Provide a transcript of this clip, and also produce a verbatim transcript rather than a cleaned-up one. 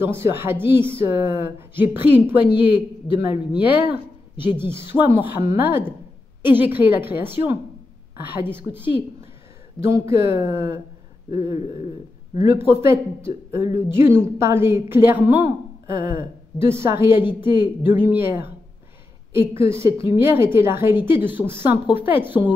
Dans ce hadith, euh, j'ai pris une poignée de ma lumière, j'ai dit sois Mohammed et j'ai créé la création. Un hadith Qudsi. Donc euh, euh, le prophète, le Dieu nous parlait clairement euh, de sa réalité de lumière et que cette lumière était la réalité de son saint prophète, son